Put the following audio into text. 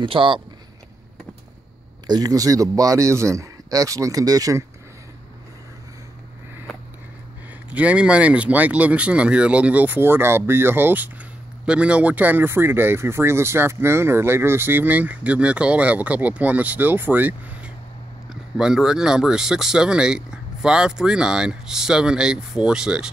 Top. As you can see, the body is in excellent condition. Jamie, my name is Mike Livingston. I'm here at Loganville Ford. I'll be your host. Let me know what time you're free today. If you're free this afternoon or later this evening, give me a call. I have a couple appointments still free. My direct number is 678-539-7846.